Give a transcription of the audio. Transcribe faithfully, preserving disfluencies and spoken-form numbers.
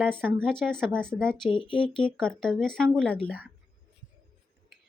संघाच्या सभासदाचे एक एक कर्तव्य सांगू लागला.